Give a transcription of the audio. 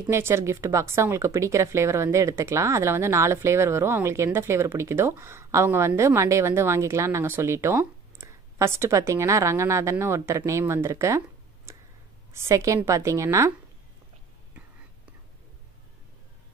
Signature gift box அவங்களுக்கு பிடிக்கிற flavour வந்து எடுத்துக்கலாம். அதில் வந்து 4 ஃப்ளேவர் வரும். அவங்களுக்கு எந்த ஃப்ளேவர் பிடிக்குதோ அவங்க வந்து மண்டே வந்து வாங்கிக்கலாம்னு நாங்கள் சொல்லிட்டோம். ஃபஸ்ட்டு பார்த்தீங்கன்னா ரங்கநாதன் ஒருத்தர் நேம் வந்திருக்கு. செகண்ட் பார்த்தீங்கன்னா